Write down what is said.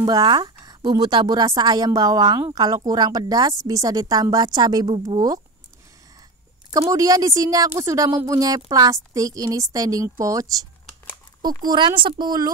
Bumbu tabur rasa ayam bawang. Kalau kurang pedas bisa ditambah cabai bubuk. Kemudian di sini aku sudah mempunyai plastik, ini standing pouch ukuran 10